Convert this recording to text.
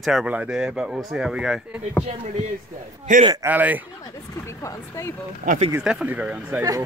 Terrible idea, but we'll see how we go. It generally is, Dave. Hit it, Ali. I feel like this could be quite unstable. I think it's definitely very unstable.